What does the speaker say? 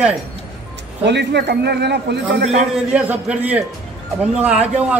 Police में complaint देना, police वाले कंप्लेंट दे दिया, सब कर दिए। अब हम लोग आ गए वहाँ।